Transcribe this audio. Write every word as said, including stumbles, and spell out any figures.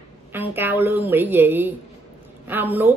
Ăn cao lương mỹ vị, ông nuốt.